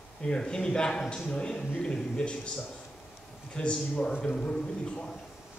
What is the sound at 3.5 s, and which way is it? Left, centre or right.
A man's voice, left.